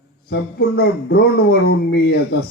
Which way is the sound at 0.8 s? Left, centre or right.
Left.